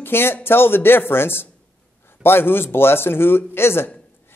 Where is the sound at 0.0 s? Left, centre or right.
Left.